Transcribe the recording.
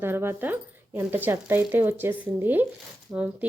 తర్వాత ఎంత చెత్త అయితే వచ్చేసింది.